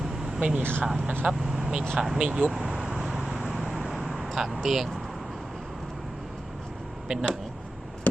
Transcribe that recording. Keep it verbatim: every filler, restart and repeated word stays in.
ไม่มีขาดนะครับ ไม่ขาดไม่ยุบ ฐานเตียง เป็นหนัง